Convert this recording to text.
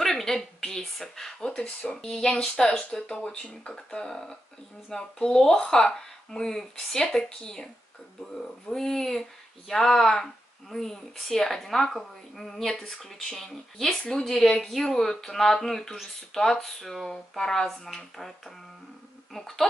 Меня бесят. Вот и все. И я не считаю, что это очень как-то, я не знаю, плохо. Мы все такие, как бы вы, я, мы все одинаковые, нет исключений. Есть люди реагируют на одну и ту же ситуацию по-разному, поэтому, ну, кто